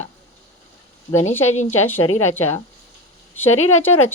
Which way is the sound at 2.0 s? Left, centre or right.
Left.